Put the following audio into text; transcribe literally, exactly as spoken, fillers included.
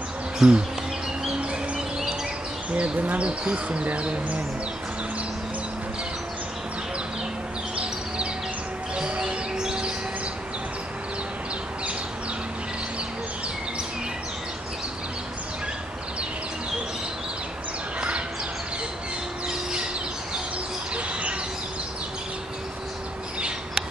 Hmm. He had another piece in the other hand.